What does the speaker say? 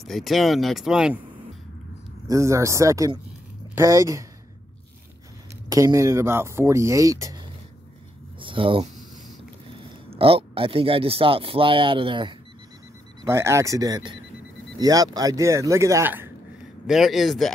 Stay tuned, next one. This is our second peg. Came in at about 48. So, oh, I think I just saw it fly out of there by accident. Yep, I did. Look at that. There is the